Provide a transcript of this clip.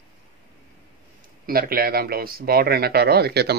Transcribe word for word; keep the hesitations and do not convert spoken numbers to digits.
இந்த இருக்கு இல்லையா, அதான் ப்ளவுஸ். பார்டர் என்ன கலரோ அதுக்கேற்ற